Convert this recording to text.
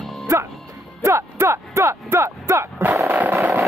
Da, da, da, da, da, da.